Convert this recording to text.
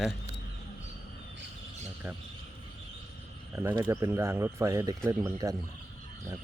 นะครับ อันนั้นก็จะเป็นรางรถไฟให้เด็กเล่นเหมือนกัน นะ